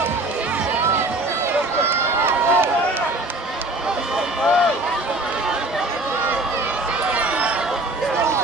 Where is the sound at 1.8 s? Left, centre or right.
Right.